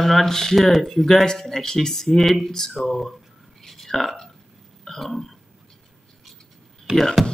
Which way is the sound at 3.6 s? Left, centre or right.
Centre.